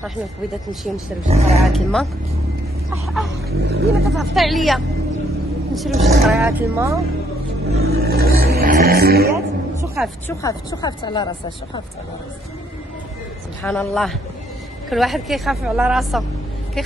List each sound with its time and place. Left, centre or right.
1.3 s speech: centre
1.6 s a woman's voice: centre
3.4 s speech: right
4.2 s a woman's voice: centre
7.7 s speech: right
9.8 s speech: centre
13.6 s a woman's voice: centre